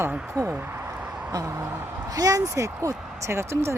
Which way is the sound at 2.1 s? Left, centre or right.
Right.